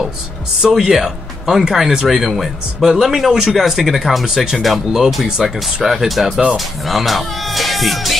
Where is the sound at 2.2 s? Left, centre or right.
Centre.